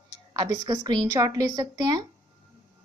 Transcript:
आप इसका स्क्रीनशॉट ले सकते हैं।